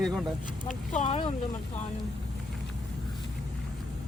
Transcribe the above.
കേക്കുണ്ടേ. മസാനുണ്ട്, മസാനും.